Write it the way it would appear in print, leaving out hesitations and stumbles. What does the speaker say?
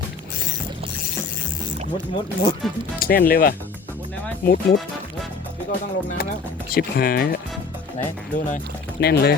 มุดมุดมุด แน่นเลยว่ะ มุดได้ไหม มุดมุด พี่ก็ต้องลงน้ำแล้ว ชิบหาย ไหนดูหน่อย แน่นเลย